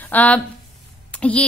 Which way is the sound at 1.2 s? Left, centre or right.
Centre.